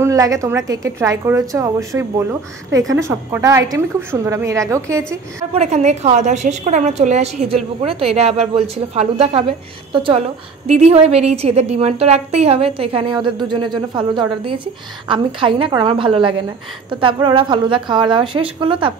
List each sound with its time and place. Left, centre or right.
0.0 s a woman's voice: centre
5.5 s a woman's voice: right